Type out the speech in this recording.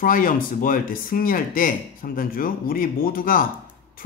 Triumphs 뭐 할 때? 승리할 때. 3단주. 우리 모두가.